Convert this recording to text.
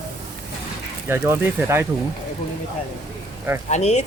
อย่าโยนพี่เสียดายถุง ไอ้พวกนี้ไม่ใช่เลย อันนี้